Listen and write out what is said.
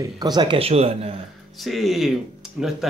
Cosas que ayudan a... Sí, no está.